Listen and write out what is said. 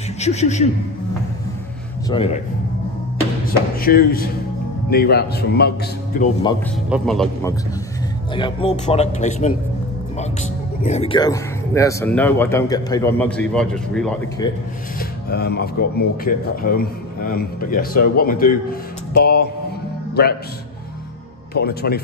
Shoo, shoo, shoo. So anyway, so shoes, knee wraps from Muggs, good old Muggs, love my Muggs. I got more product placement, Muggs. There we go. Yes, and no, I don't get paid by Muggs either. I just really like the kit. I've got more kit at home. But yeah, so what I'm gonna do, bar, reps, put on a 20.